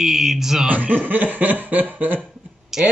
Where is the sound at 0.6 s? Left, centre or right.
Right.